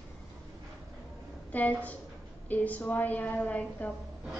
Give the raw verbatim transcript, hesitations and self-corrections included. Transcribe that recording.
That is why I like the.